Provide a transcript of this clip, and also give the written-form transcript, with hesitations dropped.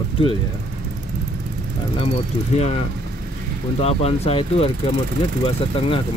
Modul ya, karena modulnya untuk Avanza itu harga modulnya 2,5.